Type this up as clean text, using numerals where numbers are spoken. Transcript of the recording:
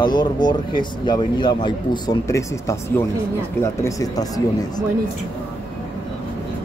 Borges y Avenida Maipú son tres estaciones. Genial. Nos queda tres estaciones. Buenísimo.